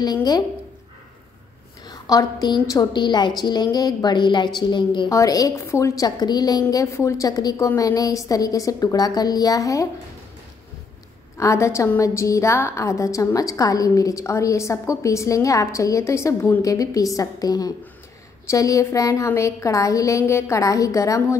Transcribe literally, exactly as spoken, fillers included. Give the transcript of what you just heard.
लेंगे और तीन छोटी इलायची लेंगे, एक बड़ी इलायची लेंगे और एक फूल चक्री लेंगे। फूल चक्री को मैंने इस तरीके से टुकड़ा कर लिया है। आधा चम्मच जीरा, आधा चम्मच काली मिर्च और ये सबको पीस लेंगे। आप चाहिए तो इसे भून के भी पीस सकते हैं। चलिए फ्रेंड, हम एक कढ़ाई लेंगे। कढ़ाई गर्म हो।